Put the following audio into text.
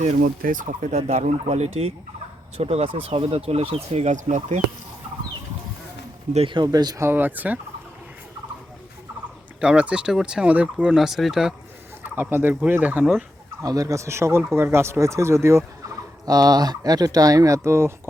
এর মধ্যে সফেদা দারুণ কোয়ালিটি, ছোট গাছে সফেদা চলে এসেছে এই গাছগুলোতে, দেখেও বেশ ভালো লাগছে। তো আমরা চেষ্টা করছি আমাদের পুরো নার্সারিটা আপনাদের ঘুরে দেখানোর। আমাদের কাছে সকল প্রকার গাছ রয়েছে, যদিও at a time এত।